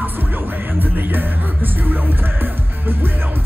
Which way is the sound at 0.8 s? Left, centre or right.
Right.